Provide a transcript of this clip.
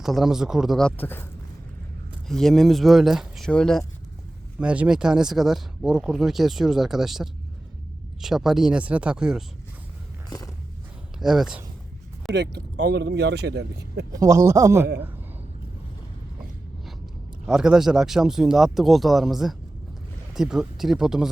Oltalarımızı kurduk, attık. Yemimiz böyle. Şöyle mercimek tanesi kadar boru kurdunu kesiyoruz arkadaşlar. Çapari iğnesine takıyoruz. Evet. Sürekli alırdım, yarış ederdik. Vallahi mı? Arkadaşlar akşam suyunda attık oltalarımızı. Tripodumuzu.